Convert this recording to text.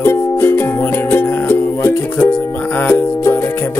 Wondering how I keep closing my eyes, but I can't.